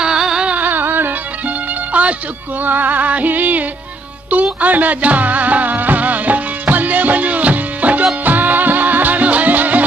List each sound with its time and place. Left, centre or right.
0.0 s a sound: centre
0.5 s music: right
1.9 s music: right
2.6 s music: right